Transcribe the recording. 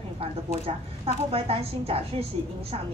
频繁的国家，那会不会担心假讯息影响？